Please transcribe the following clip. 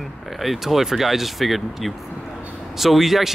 I totally forgot. I just figured you. So we actually.